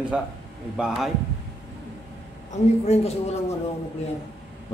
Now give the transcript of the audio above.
Sa may bahay. Ang Ukraine kasi walang ano, nuclear.